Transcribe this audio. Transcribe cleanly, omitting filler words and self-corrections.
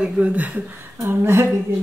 Good. I'm having.